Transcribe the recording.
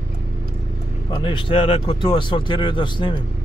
Pa ništa, ja rekao tu asfaltiraju da snimim.